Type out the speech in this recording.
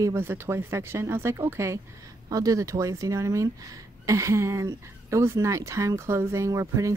Was the toy section. I was like, okay, I'll do the toys, you know what I mean? And it was nighttime closing. We're putting